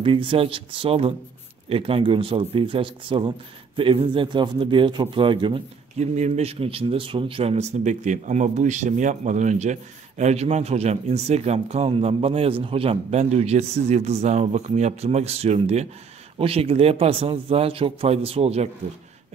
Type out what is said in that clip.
Bilgisayar çıktısı alın, ekran görüntüsü alıp bilgisayar çıktısı alın ve evinizin etrafında bir yere toprağa gömün. 20-25 gün içinde sonuç vermesini bekleyin. Ama bu işlemi yapmadan önce Ercüment Hocam Instagram kanalından bana yazın. Hocam ben de ücretsiz yıldızname bakımı yaptırmak istiyorum diye. O şekilde yaparsanız daha çok faydası olacaktır.